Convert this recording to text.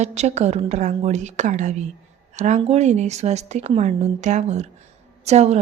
स्वच्छ करून रांगोळी काढावी. रांगोळीने स्वस्तिक मांडून त्यावर चौरस.